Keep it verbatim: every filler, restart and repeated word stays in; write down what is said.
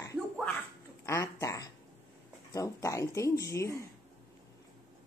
No quarto. Ah, tá. Então tá, entendi.